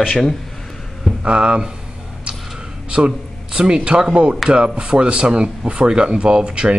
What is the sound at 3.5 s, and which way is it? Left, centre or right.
Speech, right.